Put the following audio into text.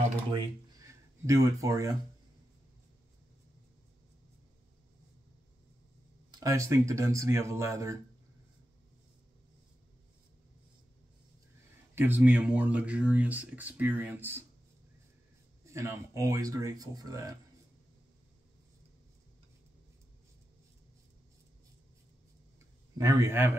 Probably do it for you. I just think the density of a lather gives me a more luxurious experience, and I'm always grateful for that. There you have it.